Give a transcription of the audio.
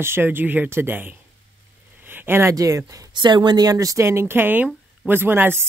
Showed you here today. And I do. So when the understanding came was when I